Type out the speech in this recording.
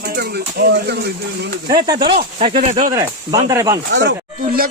এই তা ধরো, ধরো, ধরো, বান ধরে বান। তুললে।